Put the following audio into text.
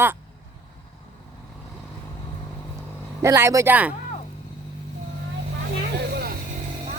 ได้หลายบ่จ้า